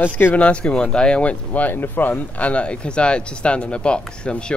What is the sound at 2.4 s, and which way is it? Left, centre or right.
Speech, left.